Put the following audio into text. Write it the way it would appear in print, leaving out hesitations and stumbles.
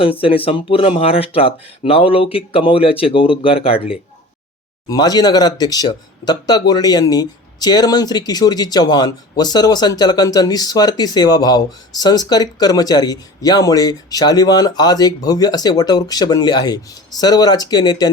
संस्थेने संपूर्ण महाराष्ट्रात नावलौकिक कमवल्याचे गौरवोद्गार काढले. माजी नगराध्यक्ष दत्ता गोरडे यांनी चेअरमन श्री किशोरजी चव्हाण व सर्व संचालकांचा निस्वार्थी सेवाभाव, संस्कारित कर्मचारी यामुळे शालिवाहन आज एक भव्य असे वटवृक्ष बनले आहे. सर्व राजकीय नेत्यांनी.